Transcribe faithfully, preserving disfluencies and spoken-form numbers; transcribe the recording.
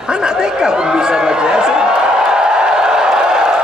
Anak T K pun bisa baca Yasin.